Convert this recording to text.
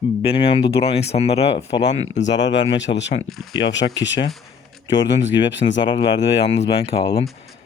Benim yanımda duran insanlara falan zarar vermeye çalışan yavşak kişi. Gördüğünüz gibi hepsine zarar verdi ve yalnız ben kaldım.